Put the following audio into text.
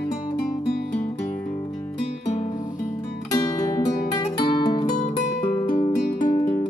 (no speech)